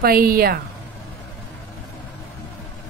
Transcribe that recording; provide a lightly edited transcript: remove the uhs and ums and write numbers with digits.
पहिया।